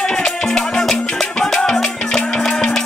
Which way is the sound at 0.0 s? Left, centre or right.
Centre.